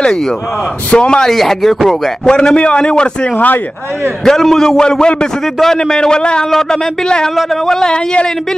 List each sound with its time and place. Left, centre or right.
0.8 s a man's voice: centre
1.3 s a man's voice: centre
4.2 s a man's voice: centre